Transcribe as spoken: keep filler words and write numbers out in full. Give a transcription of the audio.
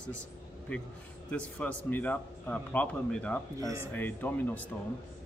This pick this first meetup, uh, proper meetup, as a domino stone.